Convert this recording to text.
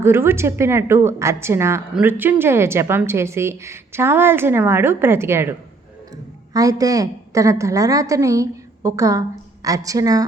గురువు చెప్పినట్టు అర్చన, మృత్యుంజయ జపం చేసి చావాల్సిన వాడు బ్రతికాడు. అయితే తన తలరాతని ఒక అర్చన.